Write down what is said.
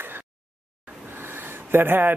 that had